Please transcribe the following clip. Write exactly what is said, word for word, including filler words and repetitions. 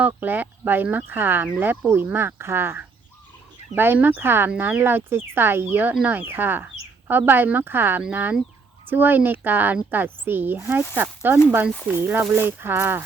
อกและใบมะขามและปุ๋ยหมักค่ะ ใบมะขามนั้นเราจะใส่เยอะหน่อยค่ะ เพราะใบมะขามนั้นช่วยในการกัดสีให้กับต้นบอนสีเราเลยค่ะ